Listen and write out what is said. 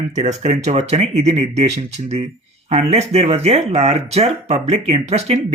తిరస్కరించవచ్చని ఇది నిర్దేశించింది, unless there was a larger public interest in.